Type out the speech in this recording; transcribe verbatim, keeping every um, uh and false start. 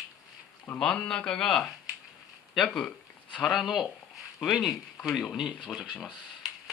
この真ん中が約皿の上に来るように装着します。